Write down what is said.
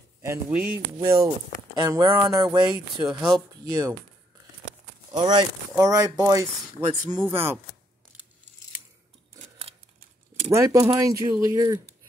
And we're on our way to help you. Alright, boys, let's move out. Right behind you, leader.